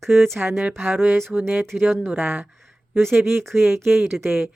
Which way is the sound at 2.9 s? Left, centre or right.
Centre.